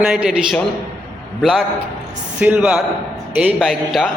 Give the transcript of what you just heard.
Knight edition black silver এই বাইকটা।